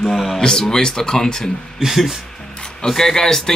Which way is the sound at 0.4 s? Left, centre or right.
Centre.